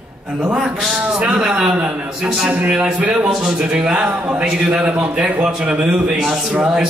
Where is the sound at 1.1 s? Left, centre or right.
Centre.